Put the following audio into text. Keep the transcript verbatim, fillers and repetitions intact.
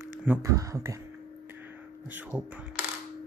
Nope. Okay. Let's hope.